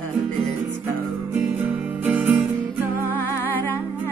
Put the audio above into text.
His foes. Thought.